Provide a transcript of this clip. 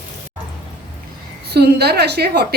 सुंदर असे हॉटेल.